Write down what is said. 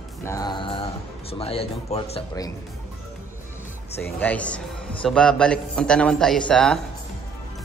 Na sumayad yung fork sa frame. So yun guys. So babalik, punta naman tayo sa